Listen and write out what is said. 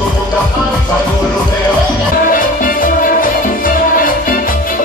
(no speech)